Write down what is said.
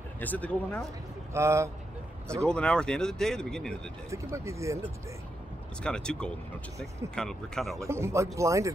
Is it the golden hour? Is the golden hour at the end of the day or the beginning of the day? I think it might be the end of the day. It's kind of too golden, don't you think? We're kind of like I'm like blinded.